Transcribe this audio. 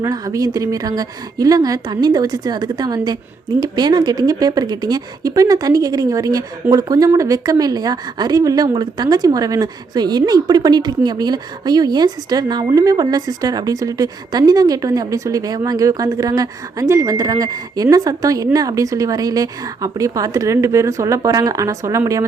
அபியும் திரும்பிடுறாங்க. இல்லைங்க தண்ணி இந்த வச்சுச்சு அதுக்கு தான் வந்தேன். நீங்கள் பேனா கேட்டீங்க, பேப்பர் கேட்டீங்க, இப்போ என்ன தண்ணி கேட்குறீங்க வரீங்க? உங்களுக்கு கொஞ்சம் கூட வெக்கமே இல்லையா? அறிவு இல்லை உங்களுக்கு? தங்கச்சி முறை வேணும். ஸோ என்ன இப்படி பண்ணிட்டு இருக்கீங்க அப்படிங்கிற. ஐயோ ஏன் சிஸ்டர், நான் ஒன்றுமே பண்ணல சிஸ்டர் அப்படின்னு சொல்லிட்டு தண்ணி தான் கேட்டு வந்தேன் அப்படின்னு சொல்லி வேகமாக அங்கேயே உட்காந்துக்கிறாங்க. அஞ்சலி வந்துடுறாங்க. என்ன சத்தம் என்ன அப்படின்னு சொல்லி வரையிலே அப்படியே பார்த்துட்டு ரெண்டு பேரும் சொல்ல போகிறாங்க. ஆனால் சொல்ல முடியாமல்.